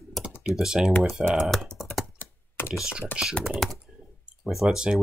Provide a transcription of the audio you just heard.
Do the same with destructuring. With, let's say